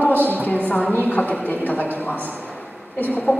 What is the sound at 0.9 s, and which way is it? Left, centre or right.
A woman's voice, left.